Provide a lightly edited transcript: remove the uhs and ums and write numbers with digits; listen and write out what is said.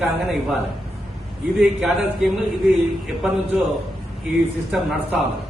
కాగానే ఇవ్వాలి. ఇది క్యాడర్ స్కీమ్. ఇది ఎప్పటి నుంచో ఈ సిస్టమ్ నడుస్తా ఉంది.